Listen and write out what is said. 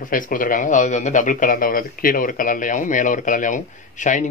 Butterflies கொடுத்துருக்காங்க. அதாவது வந்து டபுள் கலரில் வருது, கீழே ஒரு கலர்லையாகவும் மேலே ஒரு கலர்லையாகவும் ஷைனிங்.